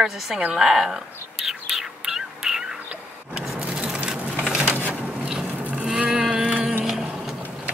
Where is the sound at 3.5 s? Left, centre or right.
Centre.